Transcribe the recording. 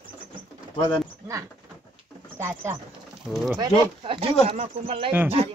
Nah. Caca. Oh.